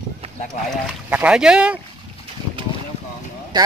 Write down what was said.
Đặt lại không? Đặt lại chứ. Mồi đâu còn nữa.